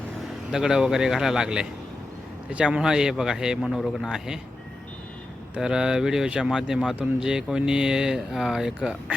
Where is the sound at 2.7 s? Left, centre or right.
Centre.